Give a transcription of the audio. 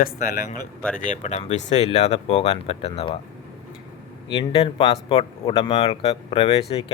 സ്ഥലങ്ങൾ പരിചയപ്പെടാം, വിസ ഇല്ലാതെ പോകാൻ പറ്റുന്നവ. ഇന്ത്യൻ പാസ്പോർട്ട് ഉടമകൾക്ക് പ്രവേശിക്കാൻ.